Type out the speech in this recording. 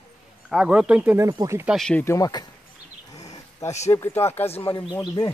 Agora eu tô entendendo por que que tá cheio. Tem uma... Tá cheio porque tem uma casa de marimbondo bem.